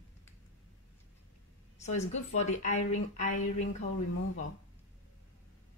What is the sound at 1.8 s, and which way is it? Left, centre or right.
A woman's voice, left.